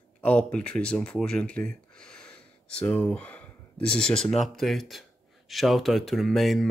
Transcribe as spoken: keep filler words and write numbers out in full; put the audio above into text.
Apple trees, unfortunately. So this is just an update. Shout out to the main.